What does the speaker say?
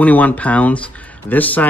21 pounds. This side.